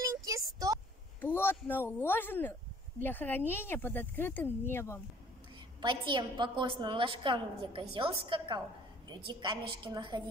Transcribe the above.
Маленький стол, плотно уложенный для хранения под открытым небом. По тем покосным ложкам, где козел скакал, люди камешки находили.